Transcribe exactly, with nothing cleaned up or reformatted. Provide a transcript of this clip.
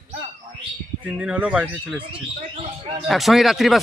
তিন দিন হলো বাড়ি থেকে চলে এসেছি। একসঙ্গে রাত্রিবাস।